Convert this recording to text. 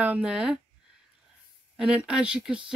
Down there. And then as you can see,